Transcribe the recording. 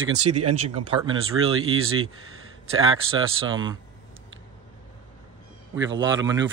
You can see the engine compartment is really easy to access. We have a lot of maneuver.